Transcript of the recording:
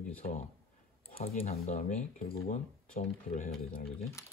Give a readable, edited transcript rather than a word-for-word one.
여기서 확인한 다음에 결국은 점프를 해야 되잖아요. 그지?